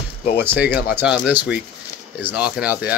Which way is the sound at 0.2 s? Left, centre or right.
Left.